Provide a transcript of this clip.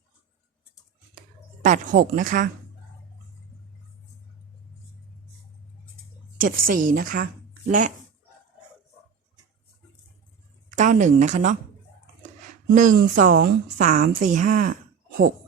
86 นะคะ 74 นะคะ และ 91 นะคะเนาะ1 2 3 4 5 6